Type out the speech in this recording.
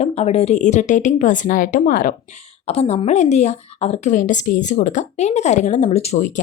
അവിടെ ഒരു ഇറിറ്റേറ്റിംഗ് പേഴ്സണായിട്ട് മാറും. അപ്പം നമ്മൾ എന്ത് ചെയ്യുക? അവർക്ക് വേണ്ട സ്പേസ് കൊടുക്കുക, വേണ്ട കാര്യങ്ങൾ നമ്മൾ ചോദിക്കുക.